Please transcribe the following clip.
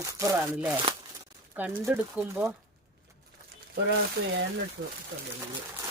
സൂപ്പറാണല്ലേ കണ്ടെടുക്കുമ്പോ. ഒരാൾക്ക് ഏഴെണ്ണം ഇട്ട്.